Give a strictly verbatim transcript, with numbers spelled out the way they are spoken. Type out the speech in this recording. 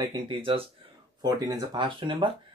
Like integers, fourteen is a positive number.